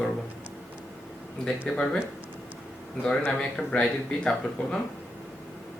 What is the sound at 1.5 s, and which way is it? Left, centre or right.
Speech, centre.